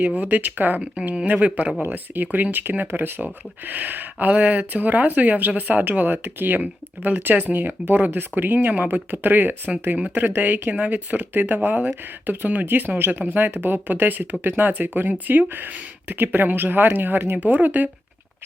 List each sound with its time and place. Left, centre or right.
0.2 s speech: right
1.9 s speech: right